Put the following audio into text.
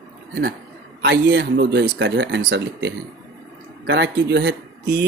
है ना। आइए हम लोग जो है इसका जो है आंसर लिखते हैं। करा कि जो है 3।